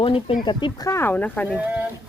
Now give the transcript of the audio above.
นี่เป็นกระติบข้าวนะคะนี่